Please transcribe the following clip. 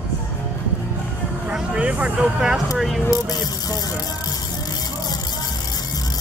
Trust me, if I go faster, you will be even colder.